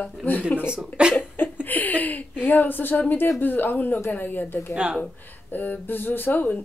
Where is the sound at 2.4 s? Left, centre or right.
Left.